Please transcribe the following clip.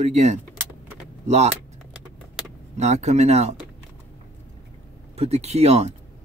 It again. Locked. Not coming out. Put the key on.